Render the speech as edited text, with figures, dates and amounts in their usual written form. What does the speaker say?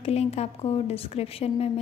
Link आपको description में।